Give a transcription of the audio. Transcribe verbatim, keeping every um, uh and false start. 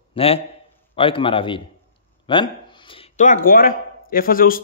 Né? Olha que maravilha. Tá vendo? Então agora é fazer os